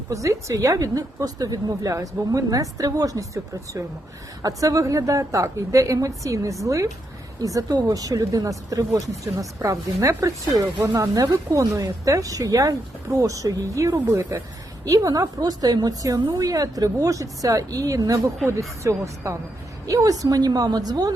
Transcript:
Позицію, я від них просто відмовляюсь, бо ми не з тривожністю працюємо. А це виглядає так: йде емоційний злив, і за того, що людина з тривожністю насправді не працює, вона не виконує те, що я прошу її робити. І вона просто емоціонує, тривожиться і не виходить з цього стану. І ось мені мама дзвонить.